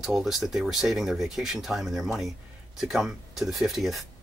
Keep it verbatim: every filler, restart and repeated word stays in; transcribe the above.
Told us that they were saving their vacation time and their money to come to the fiftieth.